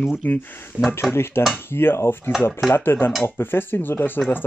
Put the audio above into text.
Nuten natürlich dann hier auf dieser Platte dann auch befestigen, sodass ihr das